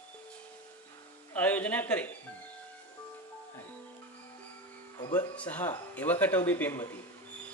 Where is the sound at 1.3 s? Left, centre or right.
Centre.